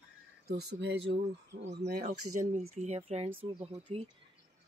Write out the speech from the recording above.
तो सुबह जो हमें ऑक्सीजन मिलती है फ्रेंड्स, वो बहुत ही।